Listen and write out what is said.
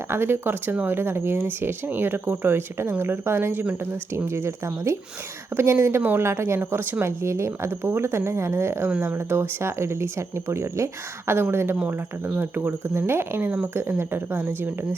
അതിൽ കുറച്ചൊന്ന് ഓയിൽ തടവിയതിന് ശേഷം ഈ ഒരു കൂട്ടൊഴിച്ചിട്ട് നിങ്ങളൊരു 15 മിനിറ്റ് ഒന്ന് സ്റ്റീം ചെയ്തെടുത്താൽ മതി. അപ്പോൾ ഞാനിതിന്റെ മുകളിലായിട്ട് ഞാൻ കുറച്ച് മല്ലിയിലയും അതുപോലെ തന്നെ ഞാൻ നമ്മുടെ ദോശ ഇഡ്ഡലി ചട്നി പൊടിയില്ലേ അതും കൂടി ഇതിന്റെ മുകളിലായിട്ടൊന്ന് ഇട്ട് കൊടുക്കുന്നുണ്ട്. ഇനി നമുക്ക് എന്നിട്ടൊരു 15 മിനിറ്റ് ഒന്ന്